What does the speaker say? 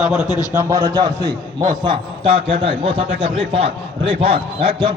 আবার 30 নম্বর জার্সি মোসা কাকে দেয়? মোসা থেকে রিফাত, রিফাত একজন।